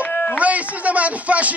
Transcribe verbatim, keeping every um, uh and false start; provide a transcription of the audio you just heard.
Racism and fascism.